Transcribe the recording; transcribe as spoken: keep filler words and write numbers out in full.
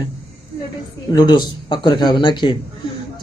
লুডুস পাক করে খাবে নাকি?